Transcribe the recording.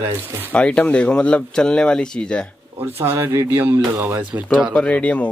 Item देखो, मतलब चलने वाली चीज है। और सारा रेडियम लगा हुआ है इसमें, प्रॉपर रेडियम हो।